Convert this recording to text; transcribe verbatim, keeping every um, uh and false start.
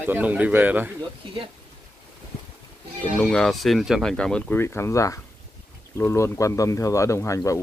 Tuấn Nùng đi về đây. Tuấn Nùng uh, xin chân thành cảm ơn quý vị khán giả luôn luôn quan tâm theo dõi, đồng hành và ủng